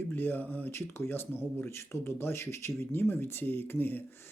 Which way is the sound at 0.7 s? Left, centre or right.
Left.